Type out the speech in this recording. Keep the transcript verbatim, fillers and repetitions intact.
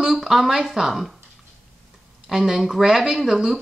Loop on my thumb and then grabbing the loop.